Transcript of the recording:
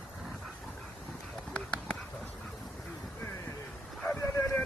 Allez, allez, allez.